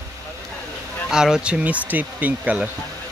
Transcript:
আর হচ্ছে মিষ্টি pink colour.